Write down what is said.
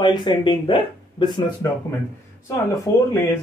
While sending the business document. So அதில் four layers.